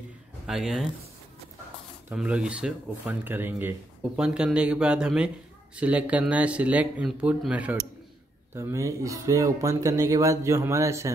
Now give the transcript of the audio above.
आ गया है। तो हम लोग इसे ओपन करेंगे। ओपन करने के बाद हमें सिलेक्ट करना है select input method. तो हमें इस पर ओपन करने के बाद जो हमारा